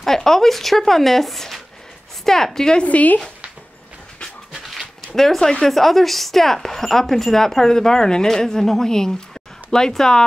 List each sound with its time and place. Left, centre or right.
0.0 s speech: centre
2.8 s speech: left
4.5 s dog: centre
5.0 s speech: centre